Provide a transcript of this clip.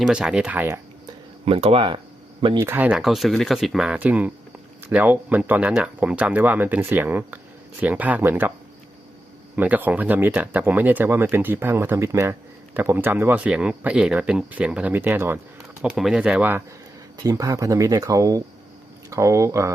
ที่มาฉายในไทยอ่ะ เหมือนกับว่ามันมีค่ายหนังเขาซื้อลิขสิทธิ์มา ซึ่ง แล้วมันตอนนั้นอ่ะ ผมจำได้ว่ามันเป็นเสียงพากย์เหมือนกับของพันธมิตรอ่ะแต่ผมไม่แน่ใจว่ามันเป็นทีมพากย์พันธมิตรไหมแต่ผมจำได้ว่าเสียงพระเอกเนี่ยมันเป็นเสียงพันธมิตรแน่นอน เพราะผมไม่แน่ใจว่า ทีมพากย์พันธมิตรเนี่ยเขา